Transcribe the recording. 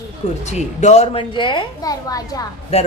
खुर्ची. डोर म्हणजे? दरवाजा.